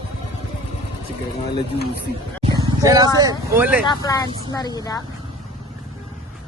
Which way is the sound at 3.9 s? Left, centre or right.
Centre.